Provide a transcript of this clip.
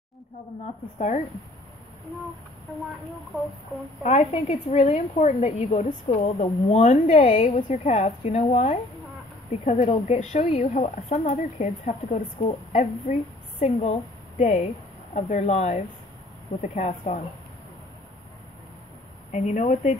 Tell them not to start? No, I want you to go to school. I think it's really important that you go to school the one day with your cast. You know why? Because it'll show you how some other kids have to go to school every single day of their lives with a cast on. And you know what they